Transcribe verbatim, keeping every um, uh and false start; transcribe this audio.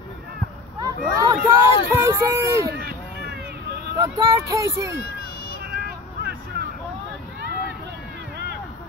Go guard, Casey! Go guard, Casey!